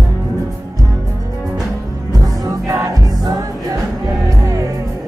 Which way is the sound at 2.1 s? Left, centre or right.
Right.